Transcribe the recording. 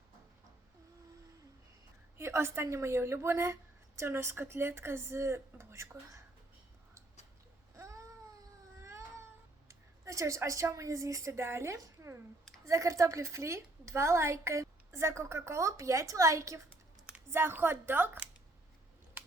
І останнє моє улюблене — це у нас котлетка з булочкою. Ну що ж, а що мені з'їсти далі? За картоплю фрі 2 лайки. За Кока-Колу 5 лайків. За хот-дог.